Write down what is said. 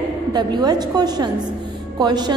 WH questions. Question.